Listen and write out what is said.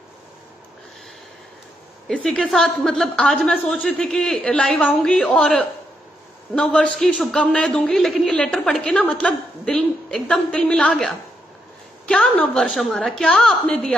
इसी के साथ मतलब आज मैं सोच रही थी कि लाइव आऊंगी और नववर्ष की शुभकामनाएं दूंगी, लेकिन ये लेटर पढ़ के ना मतलब दिल एकदम तिलमिला गया। क्या नववर्ष हमारा, क्या आपने दिया।